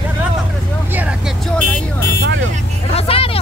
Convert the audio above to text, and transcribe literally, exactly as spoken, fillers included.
Mira qué chola iba. Rosario. Rosario.